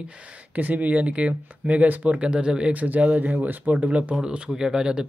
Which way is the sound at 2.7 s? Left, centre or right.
Right.